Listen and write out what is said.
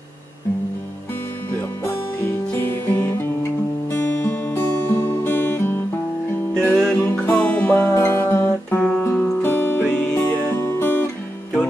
เมื่อวันที่ชีวิต เดินเข้ามา ถึงจุดเปลี่ยน จน